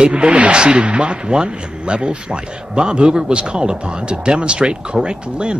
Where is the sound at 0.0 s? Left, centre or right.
Right.